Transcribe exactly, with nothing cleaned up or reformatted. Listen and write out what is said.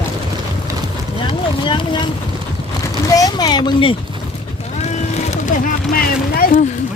ยังลูกยังยัง เด้แม่มึงนี่ อ่าต้องไปหักแม่มึงได้